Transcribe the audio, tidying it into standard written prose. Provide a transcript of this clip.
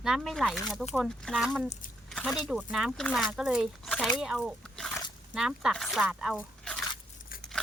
น้ำไม่ไหลค่ะทุกคน น้ำมันไม่ได้ดูดน้ำขึ้นมาก็เลยใช้เอา น้ำตักสาดเอา